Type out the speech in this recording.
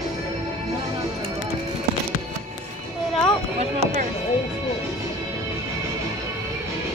They don't. Where's my purse?